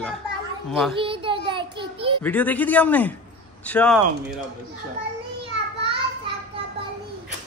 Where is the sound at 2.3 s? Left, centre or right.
Centre.